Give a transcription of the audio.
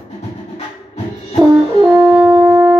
(no speech)